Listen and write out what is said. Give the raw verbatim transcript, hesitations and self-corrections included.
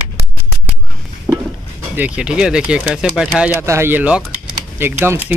देखिए, ठीक है, देखिए कैसे बैठाया जाता है ये लॉक, एकदम।